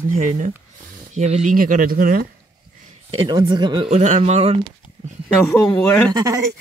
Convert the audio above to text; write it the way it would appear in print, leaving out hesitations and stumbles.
Hell, ne? Hier, wir liegen hier gerade drin, ne? In unserem, oder Maron. No homo.